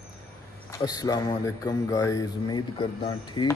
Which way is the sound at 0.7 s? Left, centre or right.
Centre.